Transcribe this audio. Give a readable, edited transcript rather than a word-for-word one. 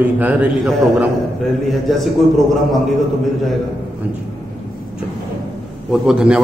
है रैली का programme? Rally है, जैसे कोई प्रोग्राम मांगेगा तो मिल जाएगा। हाँ जी, चलो, बहुत बहुत धन्यवाद।